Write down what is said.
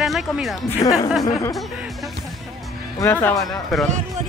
No hay comida. Una sábana, pero no.